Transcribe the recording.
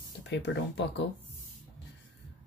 The paper don't buckle.